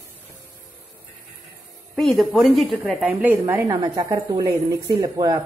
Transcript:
இப்போ இது பொரிஞ்சிட்டு இருக்கிற டைம்ல இது மாதிரி நம்ம சக்கரை தூளை இது மிக்சியில்.